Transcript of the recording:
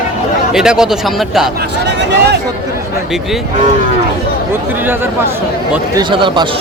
এটা কত সামনেরটা? বিক্রি? 32,500। 32,500।